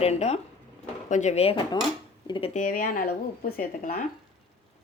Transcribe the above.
ரெண்டும் கொஞ்சம் வேகட்டும். இதுக்கு தேவையான அளவு உப்பு சேர்த்துக்கலாம்.